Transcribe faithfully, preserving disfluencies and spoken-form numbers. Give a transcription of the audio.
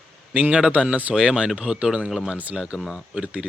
നിങ്ങളുടെ തന്നെ സ്വയം അനുഭവത്തോടെ നിങ്ങൾ മനസ്സിലാക്കുന്ന ഒരു തിരി.